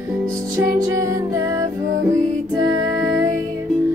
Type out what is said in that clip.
It's changing every day.